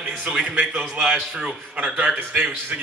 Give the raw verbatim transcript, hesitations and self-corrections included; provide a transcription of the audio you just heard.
So we can make those lies true on our darkest day. We should sing.